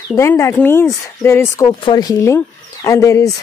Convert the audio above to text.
Then that means there is scope for healing and there is